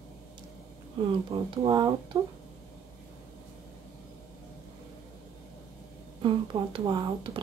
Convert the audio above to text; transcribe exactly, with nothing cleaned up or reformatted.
Um ponto alto, um ponto alto.